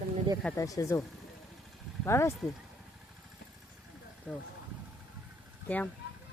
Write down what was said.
તમને દેખાતા હશે, જો વાવે છે ને, જો કેમ.